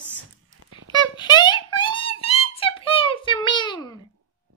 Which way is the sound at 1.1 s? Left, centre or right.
Centre.